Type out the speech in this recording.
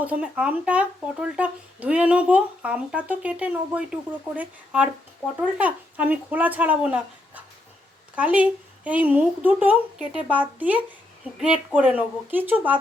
প্রথমে আমটা পটলটা ধুয়ে নেবো। আমটা তো কেটে নেবোই টুকরো করে, আর পটলটা আমি খোলা ছাড়াবো না, খালি এই মুখ দুটো কেটে বাদ দিয়ে গ্রেট করে নেবো, কিছু বাদ।